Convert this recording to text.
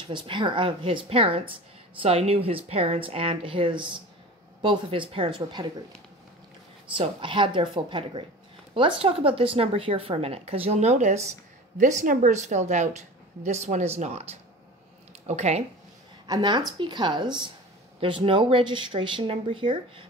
Of his parents, so I knew his parents and both of his parents were pedigreed. So I had their full pedigree. Well, let's talk about this number here for a minute, because you'll notice this number is filled out, this one is not. Okay? And that's because there's no registration number here.